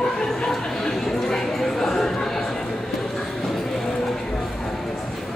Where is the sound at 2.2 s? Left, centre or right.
Centre.